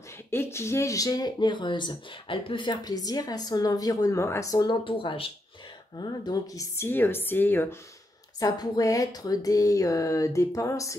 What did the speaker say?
Et qui est généreuse. Elle peut faire plaisir à son environnement, à son entourage. Hein, donc ici, ça pourrait être des dépenses.